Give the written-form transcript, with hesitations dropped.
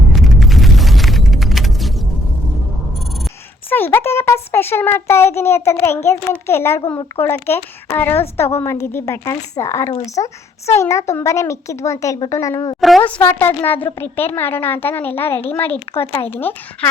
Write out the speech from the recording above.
So ಇವತ್ತೇನಪ್ಪ special ಮಾಡ್ತಾ ಇದ್ದೀನಿ ಅಂತಂದರೆ, ಎಂಗೇಜ್ಮೆಂಟ್ಗೆ ಎಲ್ಲರಿಗೂ ಮುಟ್ಕೊಳ್ಳೋಕ್ಕೆ ರೋಸ್ ತೊಗೊಂಬಂದಿದ್ವಿ, ಬಟನ್ಸ್ ಆ ರೋಸು. ಸೊ ಇನ್ನೂ ತುಂಬಾ ಮಿಕ್ಕಿದ್ವು ಅಂತ ಹೇಳ್ಬಿಟ್ಟು ನಾನು ರೋಸ್ ವಾಟರ್ನಾದರೂ ಪ್ರಿಪೇರ್ ಮಾಡೋಣ ಅಂತ ನಾನೆಲ್ಲ ರೆಡಿ ಮಾಡಿ ಇಟ್ಕೋತಾ ಇದ್ದೀನಿ.